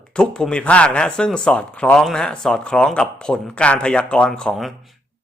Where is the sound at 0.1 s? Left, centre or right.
Left.